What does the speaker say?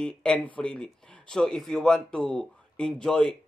And freely. So if you want to enjoy